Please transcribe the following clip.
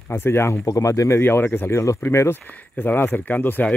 Hace ya un poco más de media hora que salieron los primeros, estaban acercándose a